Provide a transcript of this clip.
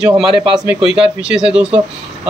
जो हमारे पास में कोई कार फिशेस है दोस्तों।